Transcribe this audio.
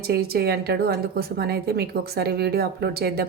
చేయి చేయి అంటాడు. అందుకోసం అని అయితే మీకు ఒకసారి వీడియో అప్లోడ్ చేద్దాం.